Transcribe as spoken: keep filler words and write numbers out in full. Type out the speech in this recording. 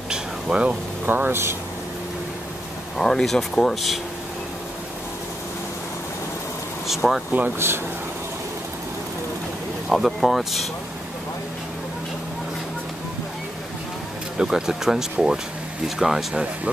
Well, cars, Harleys of course, spark plugs, other parts. Look at the transport these guys have. Look.